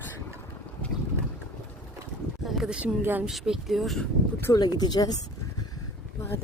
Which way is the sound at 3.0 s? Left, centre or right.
Right.